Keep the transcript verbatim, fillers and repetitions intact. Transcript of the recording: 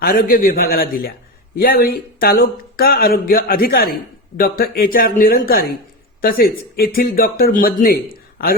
आरोग्य विभागाला दिल्या. यावेळी तालुका आरोग्य अधिकारी doctor H R Nirankari तसेच येथील डॉक्टर मदने.